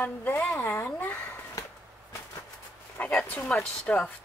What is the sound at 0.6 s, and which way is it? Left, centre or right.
Speech, left.